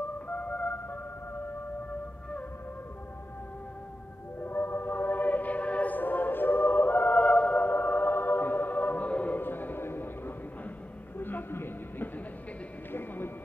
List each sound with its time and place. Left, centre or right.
0.3 s music: left
4.4 s music: left
7.6 s music: left
9.4 s music: left
11.1 s a sound: left